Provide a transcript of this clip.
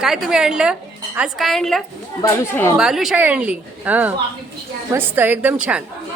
काय तुम्ही आणलं आज? काय आणलं? बालुशाही. बालुशाही आणली. हां, मस्त, एकदम छान.